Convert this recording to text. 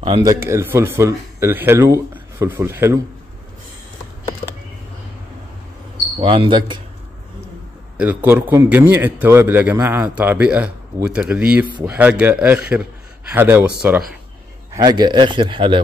عندك الفلفل الحلو، فلفل حلو، وعندك الكركم. جميع التوابل يا جماعة، تعبئة وتغليف وحاجة آخر حلاوة الصراحة، حاجة آخر حلاوة.